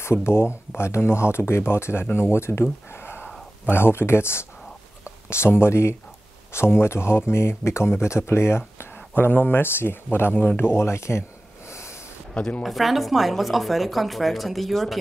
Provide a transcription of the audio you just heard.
Football, but I don't know how to go about it. I don't know what to do. But I hope to get somebody somewhere to help me become a better player. Well, I'm not Messi, but I'm going to do all I can. A friend of mine was offered a contract in the European